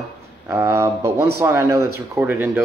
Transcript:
But one song I know that's recorded in Do